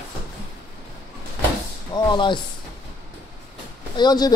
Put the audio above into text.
おー、ナイス。40秒。